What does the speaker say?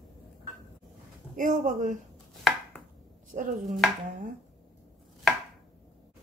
애호박을 썰어줍니다.